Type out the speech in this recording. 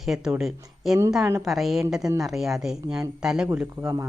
അദ്ദേഹത്തോട് എന്താണ് പറയേണ്ടതെന്നറിയാതെ ഞാൻ തലകുലുക്കുക.